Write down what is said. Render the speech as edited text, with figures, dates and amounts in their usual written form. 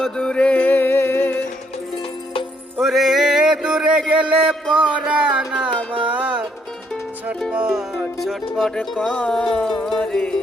দূরে, ওরে দূরে গেলে পরাণ আমার ছটপট ছটপট করে।